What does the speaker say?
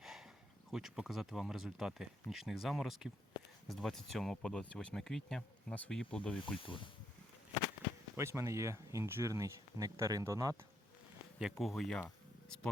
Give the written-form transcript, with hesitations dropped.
Хочу показати вам результати нічних заморозків з 27 по 28 квітня на свої плодові культури. Ось в мене є інжирний нектарин Донат, якого я